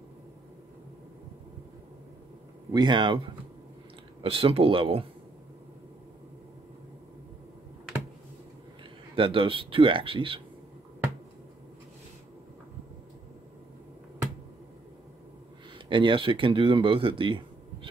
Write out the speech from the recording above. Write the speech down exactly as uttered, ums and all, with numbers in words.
We have a simple level that does two axes. And yes, it can do them both at the